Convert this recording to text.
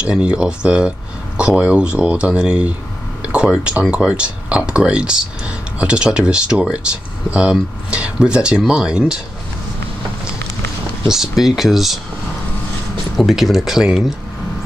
Any of the coils or done any quote unquote upgrades. I've just tried to restore it. With that in mind, the speakers will be given a clean.